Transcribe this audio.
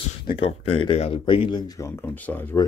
They added railings, you can't go on the size.